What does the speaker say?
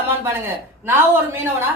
Comment பண்ணுங்க. நான் ஒரு மீனவனா.